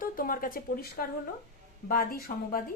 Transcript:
তো তোমার কাছে পরিষ্কার হলো বাদী সমবাদী।